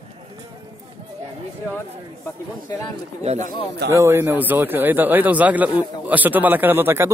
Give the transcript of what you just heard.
יאללה. זהו, הנה הוא זורק, ראית, הוא זרק, השוטר בא לקחת לו את הכדור.